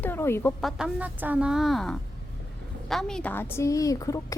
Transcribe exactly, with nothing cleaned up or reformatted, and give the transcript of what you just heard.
힘들어. 이것 봐, 땀 났잖아. 땀이 나지. 그렇게.